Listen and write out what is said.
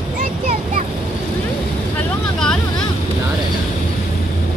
हलवा मंगा लो ना। ला रहे।